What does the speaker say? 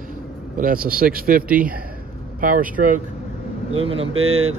But that's a 650 Power Stroke aluminum bed.